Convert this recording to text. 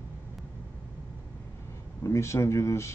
Let me send you this.